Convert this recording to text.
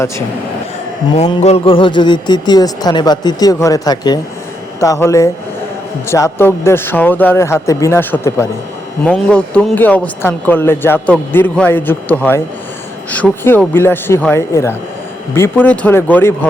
আছে। মঙ্গল গ্রহ যদি তৃতীয় স্থানে বা তৃতীয় ঘরে থাকে, তাহলে জাতকদের সহোদরের হাতে বিনাশ হতে পারে। মঙ্গল তুঙ্গে অবস্থান করলে জাতক দীর্ঘ আয়ুযুক্ত হয়, সুখী ও বিলাসী হয় এরা। বিপরীত হলে গরিব।